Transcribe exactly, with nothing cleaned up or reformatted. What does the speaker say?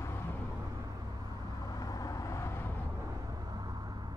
(no speech)